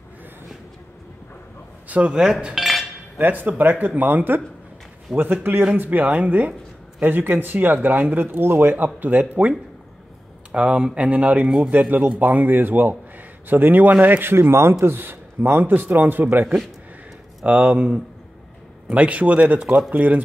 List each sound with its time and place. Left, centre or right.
1.9 s speech: right
2.5 s dishes: centre
3.2 s speech: right
11.7 s speech: right
17.5 s speech: right